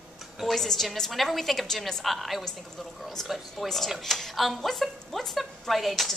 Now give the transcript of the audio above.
Boys as gymnasts. Whenever we think of gymnasts, I always think of little girls, but boys too. What's the right age to